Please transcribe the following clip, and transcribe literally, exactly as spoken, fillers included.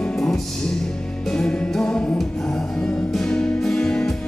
Penser même dans mon âme.